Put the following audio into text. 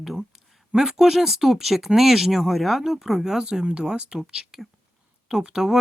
Ми в кожен стовпчик нижнього ряду пров'язуємо два стовпчики. Тобто в